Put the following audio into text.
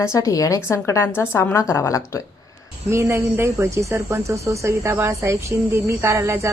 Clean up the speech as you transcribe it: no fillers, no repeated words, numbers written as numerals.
साठी अनेक संकटांचा सामना करावा लागतोय. मी नवीन दहिफळची सरपंच सौ सविता बाळासाहेब शिंदे. मी कार्यालयात.